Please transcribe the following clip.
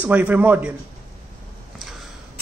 Wi-Fi module.